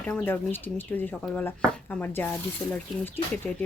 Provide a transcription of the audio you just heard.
এটার মধ্যে আবার মিষ্টি মিষ্টি যে সকালবেলা আমার যা দিছিল আর কি মিষ্টি, সেটা।